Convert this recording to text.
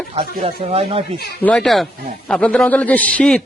আজকের আছে ভাই 9 পিস। 9টা। হ্যাঁ। আপনাদের অঞ্চলে যে শীত,